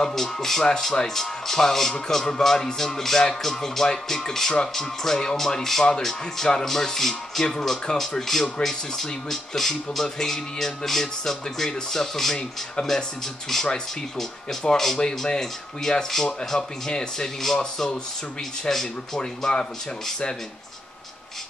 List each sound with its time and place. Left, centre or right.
0.0 s speech: centre
14.6 s speech: centre